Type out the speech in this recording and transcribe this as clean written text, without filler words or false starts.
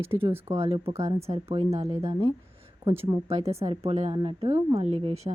చూసుకోవాలి ఉప్పు కారం సరిపోయిందా లేదా అని. కొంచెం ఉప్పు అయితే సరిపోలేదు అన్నట్టు మళ్ళీ వేసాను.